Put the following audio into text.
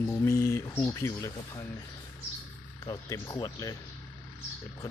บ่มีฮูผิวเลยครับ ฮังนี่ ก็เต็มขวดเลย เต็มขวด